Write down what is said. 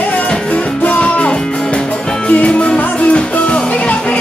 ずっと同じままずっと。